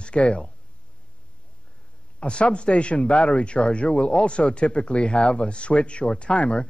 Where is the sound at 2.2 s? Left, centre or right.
Left.